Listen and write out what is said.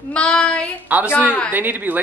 My God. Obviously, they need to be